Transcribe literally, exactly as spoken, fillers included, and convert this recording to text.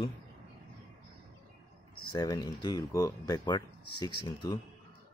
seven into, you'll go backward, six into.